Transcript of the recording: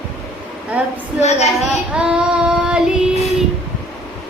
अप्सरा आली.